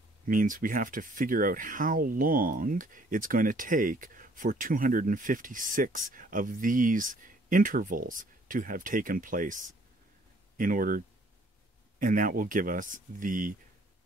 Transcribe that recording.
Means we have to figure out how long it's going to take for 256 of these intervals to have taken place in order, and that will give us the